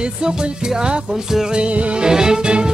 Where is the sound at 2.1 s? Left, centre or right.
Centre.